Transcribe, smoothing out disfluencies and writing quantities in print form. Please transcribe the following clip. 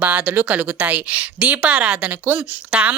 బాధలు కలుగుతాయి. దీపారాధనకు తామర